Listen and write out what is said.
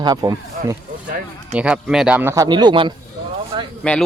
ครับผม นี่ครับแม่ดำนะครับ นี่ลูกมัน แม่ลูก